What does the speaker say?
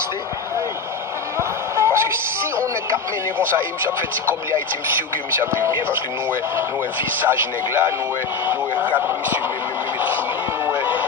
Paske si on nèg k ap mennen konsa e misye ap fè ti kòb li Ayiti, m sur ke misye ap viv byen paske nou wè vizaj nèg la, nou wè rad misye met sou li, nou wè.